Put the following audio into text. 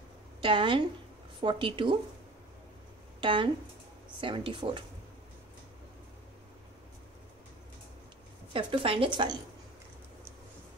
Tan 42, tan 74. You have to find its value.